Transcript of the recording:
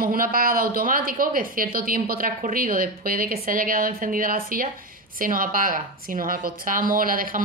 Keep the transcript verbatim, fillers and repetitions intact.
Un apagado automático, que cierto tiempo transcurrido después de que se haya quedado encendida la silla, se nos apaga. Si nos acostamos, la dejamos.